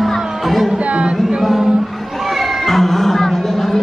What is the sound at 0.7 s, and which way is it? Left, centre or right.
Speech, right.